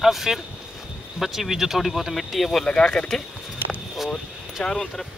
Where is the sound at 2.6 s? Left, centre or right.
Centre.